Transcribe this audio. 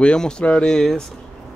Voy a mostrar es